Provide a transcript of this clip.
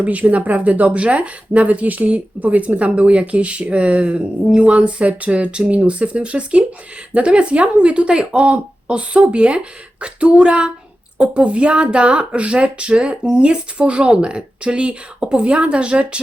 Zrobiliśmy naprawdę dobrze, nawet jeśli powiedzmy tam były jakieś niuanse czy minusy w tym wszystkim. Natomiast ja mówię tutaj o osobie, która opowiada rzeczy niestworzone, czyli opowiada rzeczy.